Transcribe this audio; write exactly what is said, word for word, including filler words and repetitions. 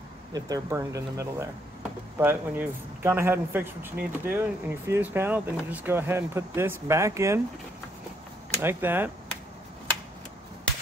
if they're burned in the middle there. But when you've gone ahead and fixed what you need to do in your fuse panel, then you just go ahead and put this back in like that.